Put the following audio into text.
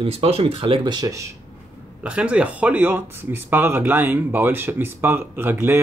זה מספר שמתחלק ב-6. לכן זה יכול להיות מספר הרגליים באוהל, מספר רגלי.